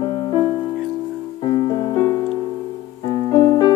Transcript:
(no speech)